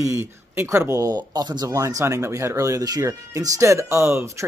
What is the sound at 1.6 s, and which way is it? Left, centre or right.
Speech, right.